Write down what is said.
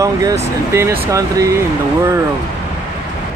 Longest and thinnest country in the world.